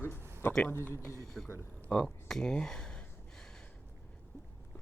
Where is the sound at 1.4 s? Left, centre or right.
Centre.